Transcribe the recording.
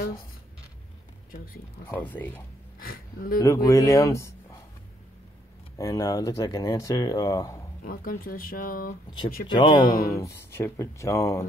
Jose. Luke Williams. And looks like an insert. Welcome to the show. Chipper Jones. Chipper Jones.